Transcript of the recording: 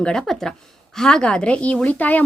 ಮುಂಗಡ ಪತ್ರ. ಹಾಗಾದರೆ ಈ ಉಳಿತಾಯ.